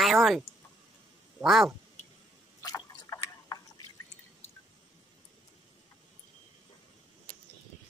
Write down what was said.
Lion. Wow.